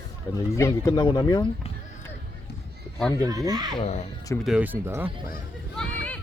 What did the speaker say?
자, 이제 이 경기 끝나고 나면 다음 경기 준비되어 있습니다. 네.